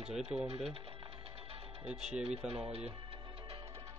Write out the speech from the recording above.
Le tombe e ci evita noie.